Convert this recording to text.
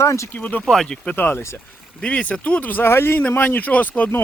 Фонтанчик і водопадик питалися. Дивіться, тут взагалі немає нічого складного.